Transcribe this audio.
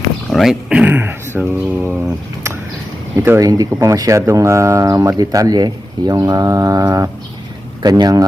Alright. So ito, hindi ko pa masyadong madetalye yung kanyang.